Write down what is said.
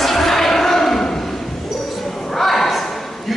Right. You